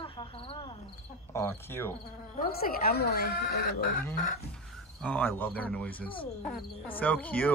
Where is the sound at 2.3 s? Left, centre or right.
Left.